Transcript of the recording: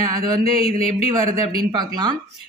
அது வந்து இதில் எப்படி வருது அப்படின்னு பார்க்கலாம்.